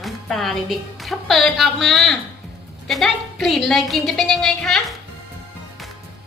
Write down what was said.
น้ำปลาเด็กๆ ถ้าเปิดออกมา จะได้กลิ่นเลยกลิ่นจะเป็นยังไงคะ?